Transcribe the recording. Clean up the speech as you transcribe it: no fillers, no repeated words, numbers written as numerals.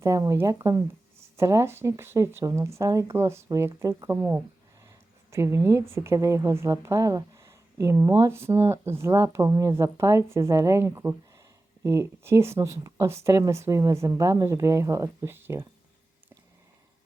Temu, jak on strasznie krzyczał na cały głos swój, jak tylko mógł. W piwnicy, kiedy jego złapała i mocno złapał mnie za palce, za ręku i cisnął ostrymi swoimi zębami, żeby ja jego odpuściła.